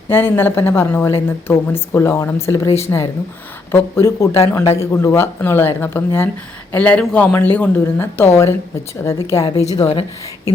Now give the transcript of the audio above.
ഞാൻ ഇന്നലെ തന്നെ പറഞ്ഞ പോലെ ഇന്ന് തോമുനി സ്കൂളിൽ ഓണം സെലിബ്രേഷൻ ആയിരുന്നു. അപ്പോൾ ഒരു കൂട്ടാൻ ഉണ്ടാക്കി കൊണ്ടുപോകുക എന്നുള്ളതായിരുന്നു. അപ്പം ഞാൻ എല്ലാവരും കോമൺലി കൊണ്ടുവരുന്ന തോരൻ വെച്ചു, അതായത് ക്യാബേജ് തോരൻ.